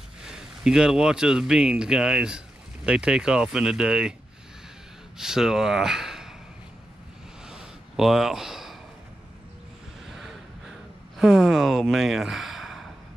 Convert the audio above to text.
You got to watch those beans, guys. They take off in a day. So, wow. Oh, man.